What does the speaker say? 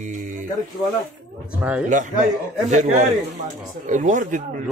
اسمها إيه؟ لحمه زي الورد. الورد.